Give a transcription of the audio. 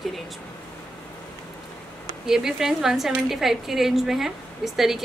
की रेंज में। ये भी फ्रेंड्स 175 की रेंज में है। इस तरीके।